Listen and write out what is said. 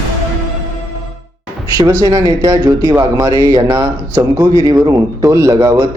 शिवसेना नेत्या ज्योती वाघमारे यांना चमकोगिरीवरून टोल लगावत.